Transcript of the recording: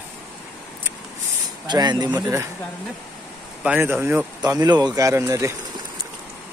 Try हानिदिउँ भनेर, पानी धमिलो धमिलो भएको कारणले रे।